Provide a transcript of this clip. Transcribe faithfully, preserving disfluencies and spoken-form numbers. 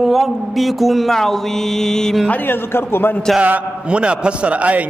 ربكم عظيم. Har yanzu kar ku manta, muna fassara ayan.